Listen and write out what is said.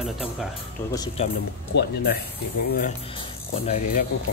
Là tham khảo. Tôi có sưu tầm được một cuộn như này thì cũng cuộn này thì cũng khoảng.